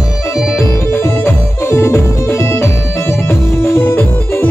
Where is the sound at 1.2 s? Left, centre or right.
Left.